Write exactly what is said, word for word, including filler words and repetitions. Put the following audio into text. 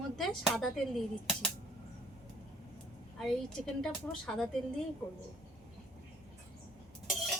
মধ্যে সাদা তেল দিয়ে দিচ্ছি, আর এই চিকেনটা পুরো সাদা তেল দিয়েই করব।